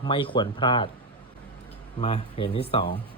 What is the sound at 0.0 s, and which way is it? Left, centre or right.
Speech, centre.